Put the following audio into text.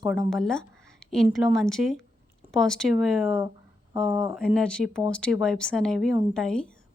వల్ల ఇంట్లో మంచి positive energy, positive vibes అనేవి ఉంటాయి.